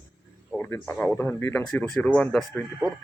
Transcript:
Kautusan bilang 001-2014.